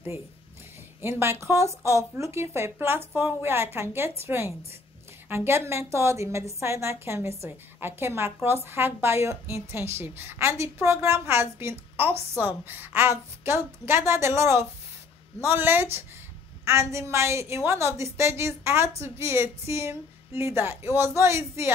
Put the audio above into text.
Today. In my course of looking for a platform where I can get trained and get mentored in medicinal chemistry, I came across HackBio Internship, and the program has been awesome. I've gathered a lot of knowledge, and in one of the stages, I had to be a team leader. It was not easy.